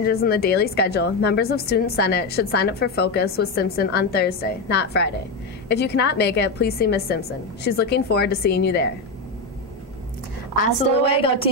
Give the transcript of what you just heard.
Changes in the daily schedule, members of Student Senate should sign up for Focus with Simpson on Thursday, not Friday. If you cannot make it, please see Ms. Simpson. She's looking forward to seeing you there. Hasta luego.